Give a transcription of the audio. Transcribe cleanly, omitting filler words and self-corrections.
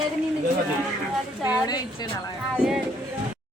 దేవుడే ఇచ్చాడు అలా.